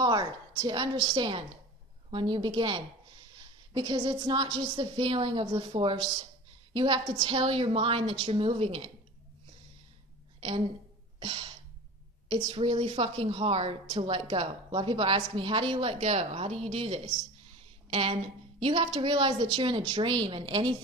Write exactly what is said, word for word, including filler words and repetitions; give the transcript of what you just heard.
Hard to understand when you begin, because it's not just the feeling of the force. You have to tell your mind that you're moving it. And it's really fucking hard to let go. A lot of people ask me, how do you let go? How do you do this? And you have to realize that you're in a dream and anything